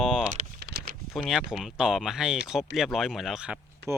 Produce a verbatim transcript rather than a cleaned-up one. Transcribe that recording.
พวกนี้ผมต่อมาให้ครบเรียบร้อยหมดแล้วครับพวก